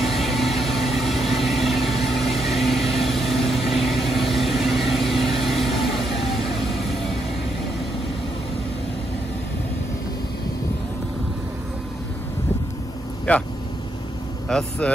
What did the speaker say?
Ja, das